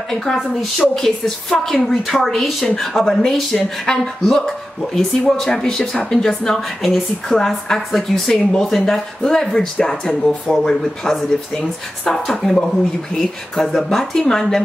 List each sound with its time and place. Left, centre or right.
0.1 s a woman's voice: centre